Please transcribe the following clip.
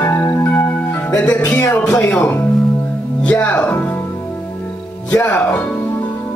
Let that piano play on. Yo. Yo.